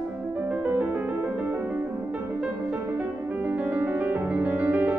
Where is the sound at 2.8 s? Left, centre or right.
Right.